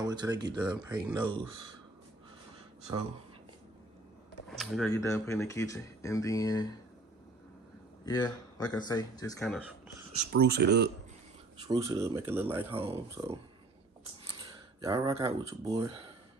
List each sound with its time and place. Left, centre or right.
0.0 s speech: centre
4.6 s speech: centre
8.0 s speech: centre
10.3 s speech: right
11.6 s speech: centre
12.7 s speech: centre
14.8 s speech: centre